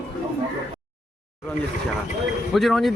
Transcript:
রঞ্জিত সাহা। বলছি রঞ্জিত।